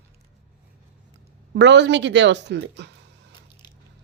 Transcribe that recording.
Blouse మీకు ఇదే వస్తుంది.